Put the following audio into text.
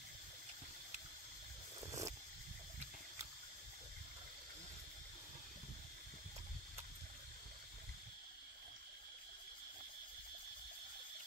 (no speech)